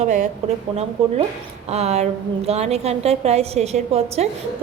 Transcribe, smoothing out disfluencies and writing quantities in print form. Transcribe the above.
এক এক করে প্রণাম করলো। আর গান এখানটায় প্রায় শেষের পর্যায়ে।